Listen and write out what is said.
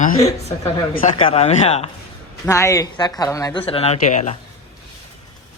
सखाराम. सखाराम हा. नाही, सखाराम नाही, दुसरं नाव ठेवायला.